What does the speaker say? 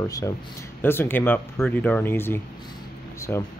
So this one came out pretty darn easy. So.